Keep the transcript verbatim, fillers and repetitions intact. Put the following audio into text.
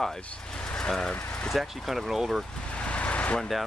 Um, it's actually kind of an older, rundown.